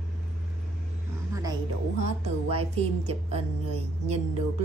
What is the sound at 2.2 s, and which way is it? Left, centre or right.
A woman's voice, centre.